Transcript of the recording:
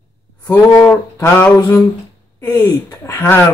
4,800.